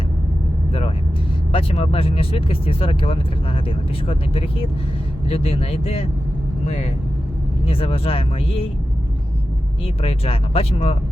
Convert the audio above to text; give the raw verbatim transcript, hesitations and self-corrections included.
дороги. Бачимо обмеження швидкості сорок кілометрів на годину. Пішохідний перехід, людина йде, ми не заважаємо їй і проїжджаємо. Бачимо.